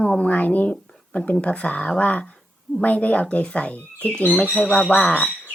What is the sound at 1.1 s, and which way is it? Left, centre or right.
Speech, left.